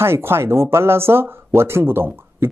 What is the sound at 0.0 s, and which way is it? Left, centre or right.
Speech, right.